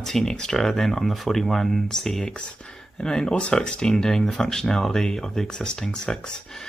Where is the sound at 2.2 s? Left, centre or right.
Left.